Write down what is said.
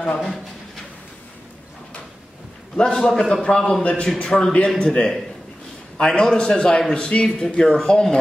Let's look at the problem that you turned in today. I noticed as I received your homework,